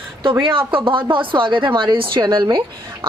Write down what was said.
तो भैया आपका बहुत बहुत स्वागत है हमारे इस चैनल में।